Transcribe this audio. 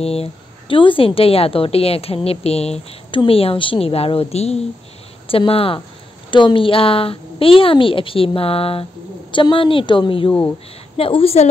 င် ကျိုးစင်တက်ရသောတရားခံနှင့်ပင် တူမယောင်ရှိနေပါတော့သည်။ ကျမတော်မီအားပေးရမည့်အဖြေမှာ ကျမနှင့်တော်မီတို့နှစ်ဦးစ